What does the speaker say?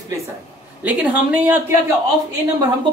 Place आएगा। लेकिन हमने यहाँ क्या किया, of A number, हमको।